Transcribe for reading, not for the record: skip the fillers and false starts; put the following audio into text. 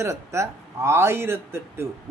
1008.